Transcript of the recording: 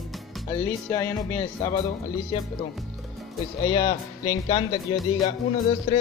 Alicia, ella no viene el sábado, Alicia, pero pues a ella le encanta que yo diga 1, 2, 3.